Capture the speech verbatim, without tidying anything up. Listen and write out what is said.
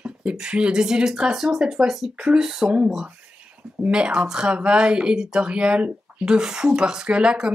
Et puis des illustrations cette fois-ci plus sombres, mais un travail éditorial de fou parce que là, comme